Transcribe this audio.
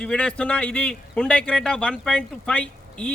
Video ఇస్తున్నా. ఇది Hyundai Creta 1.5 E.